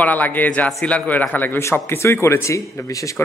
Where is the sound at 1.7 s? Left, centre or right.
Left.